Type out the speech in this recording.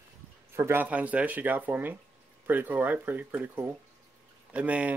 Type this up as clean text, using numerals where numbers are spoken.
For Valentine's Day, she got for me. Pretty cool, right? Pretty, pretty cool. And then